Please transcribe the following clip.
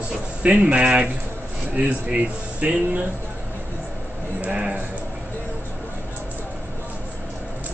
So thin mag is a thin mag.